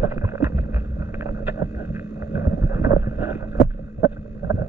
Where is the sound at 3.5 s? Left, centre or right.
Left.